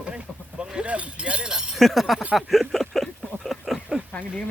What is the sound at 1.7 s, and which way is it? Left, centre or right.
Speech, centre.